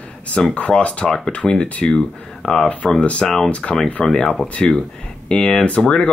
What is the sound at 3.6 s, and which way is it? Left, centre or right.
Speech, centre.